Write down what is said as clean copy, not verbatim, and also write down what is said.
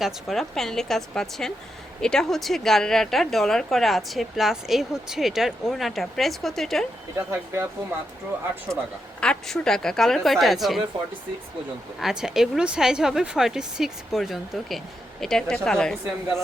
কাজ করা, প্যানেলে কাজ পাচ্ছেন। এটা হচ্ছে গারারাটা, ডলার করা আছে, প্লাস এই হচ্ছে এটার ওড়নাটা। প্রাইস কত এটার? এটা থাকবে আপু মাত্র 800 টাকা। 800 টাকা। কালার কয়টা আছে? হবে 46 পর্যন্ত। আচ্ছা, এগুলো সাইজ হবে 46 পর্যন্ত। ওকে, এটা একটা colour. Same colour.